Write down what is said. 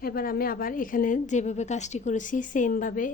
এবার আমি আবার এখানে যেভাবে কাজটি করেছি সেমভাবে।